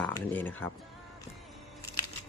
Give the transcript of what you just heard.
ล่านั่นเองนะครับ